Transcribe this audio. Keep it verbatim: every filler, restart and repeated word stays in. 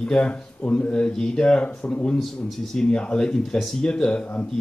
Wieder und äh, jeder von uns, und Sie sind ja alle interessiert äh, an